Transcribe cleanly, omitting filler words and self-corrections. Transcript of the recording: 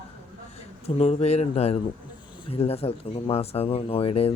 90 പേരുണ്ടായിരുന്നു. എല്ലാ സ്ഥലത്തു നിന്നും, ആസാമിൽ നിന്നും നോയിഡയിൽ.